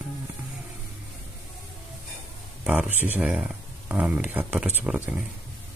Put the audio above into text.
Baru sih saya melihat badut seperti ini.